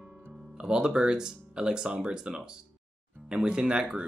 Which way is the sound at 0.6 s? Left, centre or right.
Centre.